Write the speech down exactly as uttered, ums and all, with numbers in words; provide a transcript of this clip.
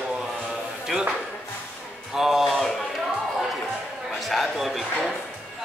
Trước ho rồi bà xã tôi bị cúm.